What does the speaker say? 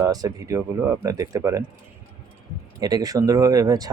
আছে ভিডিওগুলো, আপনি দেখতে পারেন। এটাকে সুন্দরভাবে এভাবে।